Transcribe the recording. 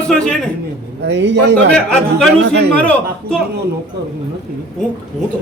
પ્રશ્ન છે ને. પણ તમે આ દુકાનનું સીલ મારો તો બાપુજીનો નોકર હું નથી. હું તો.